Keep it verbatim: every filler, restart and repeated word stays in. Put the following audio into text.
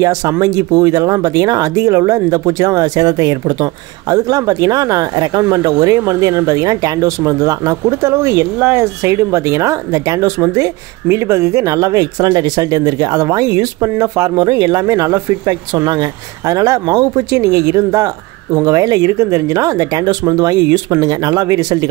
சம்மங்கி பூ இதெல்லாம் பார்த்தீங்கன்னா அதிக அளவில் இந்த பூச்சி தான் சேதத்தை ஏற்படுத்தும். அதுக்கெலாம் பார்த்தீங்கன்னா நான் ரெக்கமெண்ட் பண்ணுற ஒரே மருந்து என்னென்னு பார்த்தீங்கன்னா டேண்டோஸ் மருந்து தான். நான் கொடுத்த அளவுக்கு எல்லா சைடும் பார்த்தீங்கன்னா இந்த டேண்டோஸ் வந்து மீலிபக்குக்கு நல்லாவே எக்ஸலண்ட்டாக ரிசல்ட் இருந்திருக்கு. அதை வாங்கி யூஸ் பண்ண ஃபார்மரும் எல்லாமே நல்லா ஃபீட்பேக் சொன்னாங்க. அதனால் மாவு பூச்சி நீங்கள் இருந்தால் உங்கள் வயலில் இருக்குன்னு தெரிஞ்சுன்னா அந்த டேண்டோஸ் மருந்து வாங்கி யூஸ் பண்ணுங்கள், நல்லாவே ரிசல்ட்.